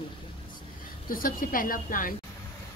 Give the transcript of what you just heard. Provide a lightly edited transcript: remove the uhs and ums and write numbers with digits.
तो सबसे पहला प्लांट।